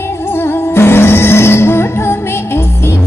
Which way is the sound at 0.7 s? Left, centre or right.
Left.